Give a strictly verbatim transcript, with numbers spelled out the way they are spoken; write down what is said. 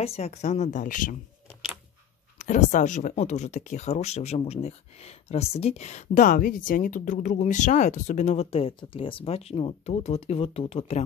Оксана, дальше. Рассаживай. Вот уже такие хорошие, уже можно их рассадить. Да, видите, они тут друг другу мешают, особенно вот этот лес. Бач, ну, тут вот и вот тут вот прям.